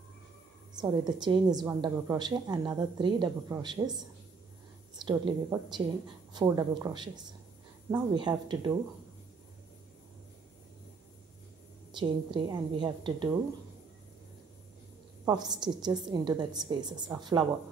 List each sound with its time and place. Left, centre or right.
0.7 s a woman's voice: centre
4.9 s a woman's voice: centre
12.0 s a woman's voice: centre
15.2 s a woman's voice: centre